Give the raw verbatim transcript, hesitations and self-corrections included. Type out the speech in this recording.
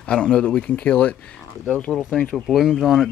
I don't know that we can kill it, but those little things with blooms on it,